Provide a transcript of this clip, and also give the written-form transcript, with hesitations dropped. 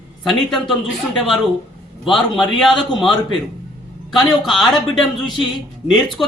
సన్నిహితంతో చూస్తుంటే వారు మర్యాదకు మారుపేరు. కానీ ఒక ఆడబిడ్డను చూసి నేర్చుకో.